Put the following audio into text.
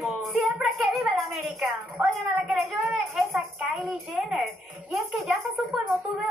Siempre que vive la América. Oigan, a la que le llueve es a Kylie Jenner. Y es que ya se supo el motivo.